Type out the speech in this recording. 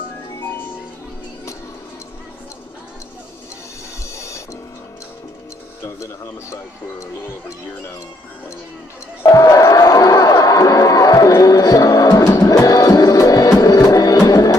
I've been a homicide for a little over a year now, and.